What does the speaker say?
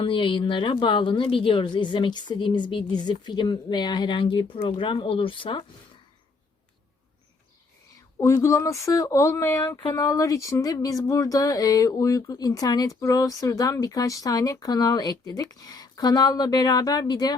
Yayınlara bağlanabiliyoruz. İzlemek istediğimiz bir dizi, film veya herhangi bir program olursa. Uygulaması olmayan kanallar için de biz burada internet browser'dan birkaç tane kanal ekledik. Kanalla beraber bir de